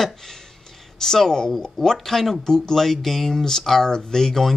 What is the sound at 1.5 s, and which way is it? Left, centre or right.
Speech, centre.